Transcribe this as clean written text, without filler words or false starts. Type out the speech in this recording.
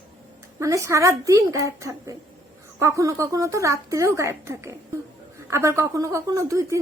মানে সারা দিন গায়েব থাকবে। কখনো কখনো তো রাত্রিরেও গায়েব থাকে, আবার কখনো কখনো 2-3।